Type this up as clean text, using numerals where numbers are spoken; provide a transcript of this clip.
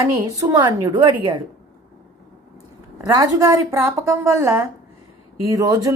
అని సుమాన్యుడు అడిగాడు. రాజుగారి ప్రాపకం వల్ల ఈ రోజుల్లో.